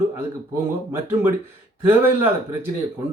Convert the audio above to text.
அதுக்கு போங்க. மற்றும்படி தேவையில்லாத பிரச்சனையை கொண்டு.